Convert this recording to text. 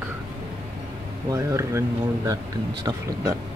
Wire and all that and stuff like that.